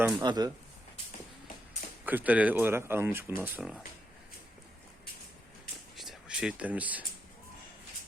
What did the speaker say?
Buranın adı Kırklareli olarak anılmış bundan sonra. İşte bu şehitlerimiz.